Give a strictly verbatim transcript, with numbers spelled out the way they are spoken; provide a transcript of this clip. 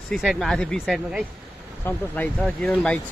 C साइडमा आएको थिएँ, बिच साइडमा गाइस। सन्तोष भाइ छ, किरण भाइ।